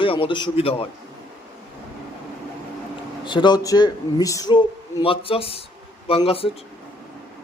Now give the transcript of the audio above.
আমাদের সুবিধা হয়। সেটা হচ্ছে মিশ্র মাছ চাষ পাঙ্গাসের।